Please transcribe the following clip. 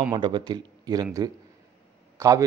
மண்டபத்தில் இருந்து காவிரி.